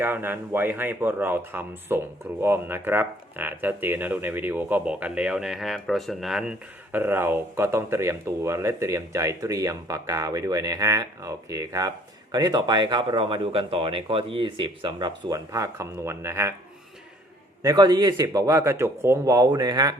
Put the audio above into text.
9 นั้นไว้ให้พวกเราทำส่งครูอ้อมนะครับชัดเจนนะลูกในวิดีโอก็บอกกันแล้วนะฮะเพราะฉะนั้นเราก็ต้องเตรียมตัวและเตรียมใจเตรียมปากกาไว้ด้วยนะฮะโอเคครับคราวนี้ต่อไปครับเรามาดูกันต่อในข้อที่ 20สำหรับส่วนภาคคำนวณนะฮะ ในข้อที่ 20 บอกว่ากระจกโค้งเว้านะฮะ